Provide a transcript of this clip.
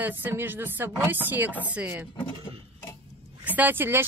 Между собой секции. Кстати, для